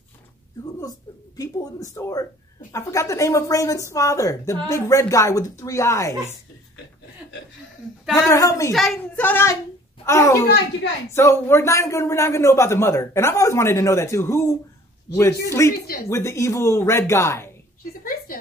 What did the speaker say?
Who those people in the store? I forgot the name of Raven's father. The big red guy with the three eyes. Heather, help me. Titans, hold on. Oh, Keep going, keep going. So we're not gonna know about the mother, and I've always wanted to know that too. Who would sleep with the evil red guy? She's a priestess.